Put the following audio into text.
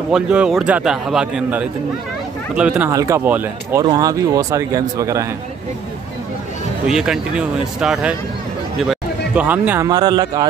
Ball जो है उड़ जाता है हवा के अंदर, मतलब इतना हल्का बॉल है। और वहाँ भी बहुत सारी गेम्स वगैरह हैं। तो ये कंटिन्यू स्टार्ट है ये। तो हमने हमारा लक।